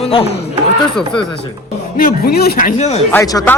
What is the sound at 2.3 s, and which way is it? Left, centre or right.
A man's voice, left.